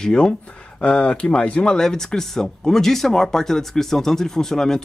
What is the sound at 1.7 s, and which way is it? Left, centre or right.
Speech, centre.